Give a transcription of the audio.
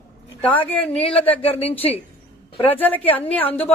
తాగే నీళ్ల దగ్గర నుంచి ప్రజలకి అన్ని అందుబాటులో.